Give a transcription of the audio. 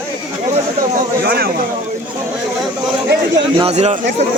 Nazira.